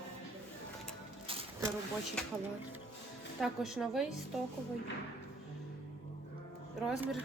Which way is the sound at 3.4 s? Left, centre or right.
Centre.